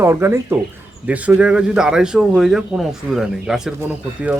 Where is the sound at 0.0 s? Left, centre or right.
Centre.